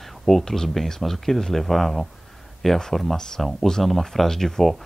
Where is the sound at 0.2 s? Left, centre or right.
Centre.